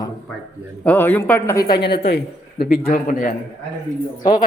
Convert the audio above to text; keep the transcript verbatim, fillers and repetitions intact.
Yung part yan. Oo, yung park nakita niya na ito eh. Nabidyohan ko na yan. Ano video? Okay.